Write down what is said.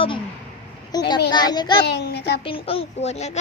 มันจับได้นะครับ นะครับ เป็นกล้องตรวจนะครับ